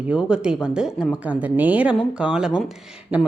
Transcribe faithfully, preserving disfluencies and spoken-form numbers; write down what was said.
யோகத்தை வந்து நமக்கு அந்த நேரமும் காலமும் நம்ம.